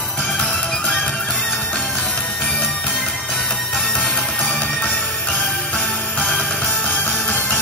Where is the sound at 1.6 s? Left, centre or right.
Left; by 4.1 s centre.